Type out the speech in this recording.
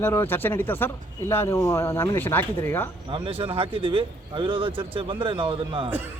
ಏನಾದ್ರು ಚರ್ಚೆ ನಡೀತಾ ಸರ್? ಇಲ್ಲ, ನೀವು ನಾಮಿನೇಷನ್ ಹಾಕಿದ್ರಿ ಈಗ? ನಾಮಿನೇಷನ್ ಹಾಕಿದ್ದೀವಿ. ಅವಿರೋಧ ಚರ್ಚೆ ಬಂದರೆ ನಾವು ಅದನ್ನು.